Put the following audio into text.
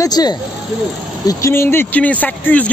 Nechi? 2000 da 2800.